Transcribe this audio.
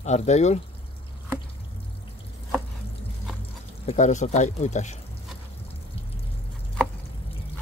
Ardeiul pe care o să-l tai, uite așa.